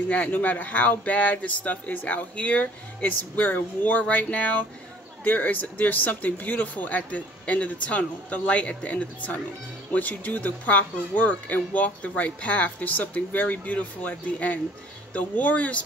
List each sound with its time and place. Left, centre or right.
0.1 s speech: left